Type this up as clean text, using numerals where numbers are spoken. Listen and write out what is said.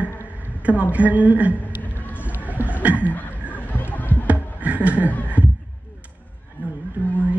กระหม่อมฉัน หนุนด้วย